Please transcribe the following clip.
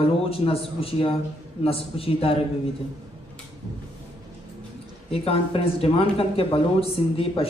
بلوچ نسل کشی دارگ بہ بیت۔ اے کانفرنس ڈیمانڈ کنت کہ بلوچ، سندھی،